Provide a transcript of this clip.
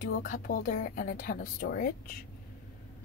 Dual cup holder and a ton of storage.